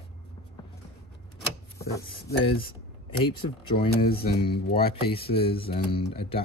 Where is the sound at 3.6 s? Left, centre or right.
Centre.